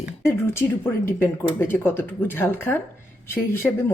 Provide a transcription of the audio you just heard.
রুচির উপরে ডিপেন্ড করবে যে কতটুকু ঝাল খান, সেই হিসাবে।